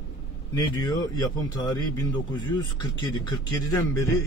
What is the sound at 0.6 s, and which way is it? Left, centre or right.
A man's voice, centre.